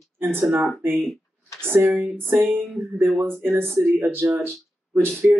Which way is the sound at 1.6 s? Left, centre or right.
Right.